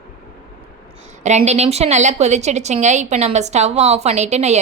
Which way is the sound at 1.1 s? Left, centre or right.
Right.